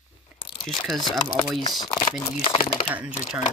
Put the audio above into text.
Just because I've always been used to the Titans Return.